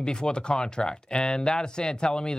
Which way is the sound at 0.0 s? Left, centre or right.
Left.